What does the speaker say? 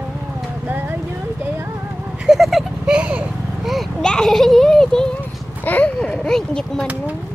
Để ở dưới chị ơi. Để ở dưới chị. Giật mình luôn.